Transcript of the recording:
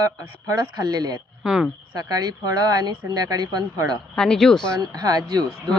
फळच खाल्लेले आहेत. सकाळी फळं आणि संध्याकाळी पण फळं. आणि ज्यूस. पण हा ज्यूस.